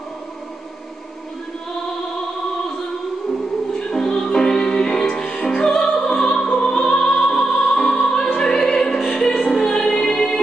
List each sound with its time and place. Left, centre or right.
3.7 s music: centre